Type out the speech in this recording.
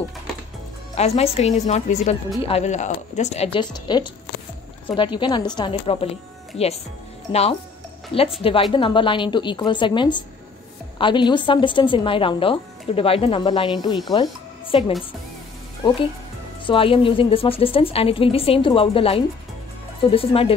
As my screen is not visible fully, I will just adjust it so that you can understand it properly. Yes. Now let's divide the number line into equal segments. I will use some distance in my rounder to divide the number line into equal segments. Okay, so I am using this much distance and it will be same throughout the line. So this is my